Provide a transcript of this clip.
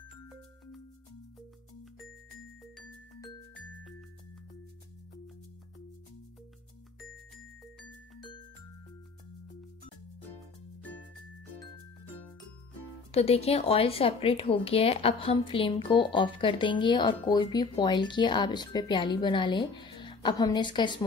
तो देखें oil separate हो गया है। अब हम फ्लेम को ऑफ कर देंगे और कोई भी फॉइल की आप इस पे प्याली बना लें। अब हमने इसका।